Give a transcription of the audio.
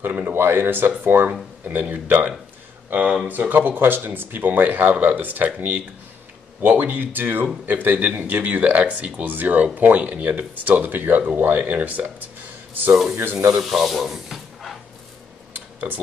Put them into y-intercept form, and then you're done. So a couple questions people might have about this technique. What would you do if they didn't give you the x equals 0 point and you had to still have to figure out the y-intercept? So here's another problem that's